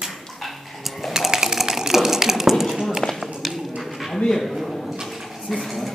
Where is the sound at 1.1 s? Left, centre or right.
Centre.